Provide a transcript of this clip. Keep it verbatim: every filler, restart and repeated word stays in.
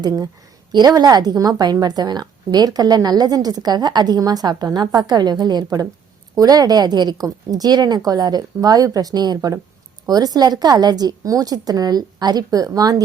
இதுங்க இரவில் அதிகமாக பயன்படுத்த வேணாம். வேர்க்கடலை நல்லதுன்றதுக்காக அதிகமாக சாப்பிட்டோம்னா பக்க விளைவுகள் ஏற்படும். உடல் எடை அதிகரிக்கும், ஜீரண கோளாறு, வாயு பிரச்சனை ஏற்படும். ஒரு சிலருக்கு அலர்ஜி, மூச்சு திணறல், அரிப்பு, வாந்தி.